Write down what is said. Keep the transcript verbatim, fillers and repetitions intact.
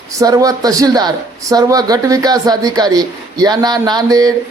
सर्व तहसीलदार, सर्व गटविकास अधिकारी यांना नांदेड.